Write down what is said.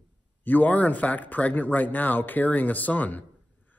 You are, in fact, pregnant right now, carrying a son.